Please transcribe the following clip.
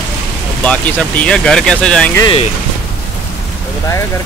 बाकी सब ठीक है। घर कैसे जाएंगे? तो बताएगा घर।